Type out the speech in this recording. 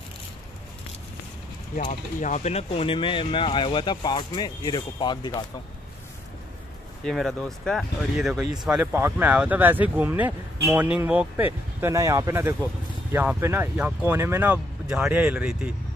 यहाँ पे ना कोने में मैं आया हुआ था पार्क में, ये देखो पार्क दिखाता हूँ, ये मेरा दोस्त है। और ये देखो इस वाले पार्क में आया हुआ था वैसे ही घूमने मॉर्निंग वॉक पे। तो ना यहाँ पे ना देखो, यहाँ पे ना यहाँ कोने में ना झाड़ियाँ हिल रही थी।